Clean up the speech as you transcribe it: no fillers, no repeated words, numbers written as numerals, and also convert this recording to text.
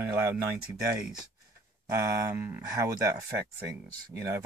Only allowed 90 days. How would that affect things? You know, if